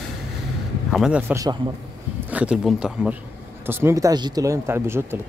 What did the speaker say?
عملنا الفرش أحمر، خيط البنط أحمر، التصميم بتاع ال GT Line بتاع البيجو.